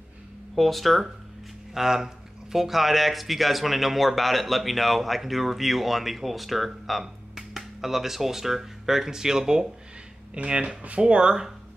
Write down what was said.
Holster. Full Kydex. If you guys want to know more about it, let me know. I can do a review on the holster. I love this holster. Very concealable. And for